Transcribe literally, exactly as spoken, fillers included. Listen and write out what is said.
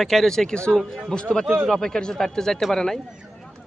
অপেক্ষায় রয়েছে, কিছু বস্তুপাতির জন্য অপেক্ষা রয়েছে, তার যাইতে পারে নাই।